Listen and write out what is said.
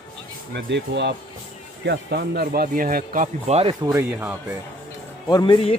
मैं देखो आप क्या शानदार वादियाँ हैं, काफ़ी बारिश हो रही है यहाँ पे। और मेरी एक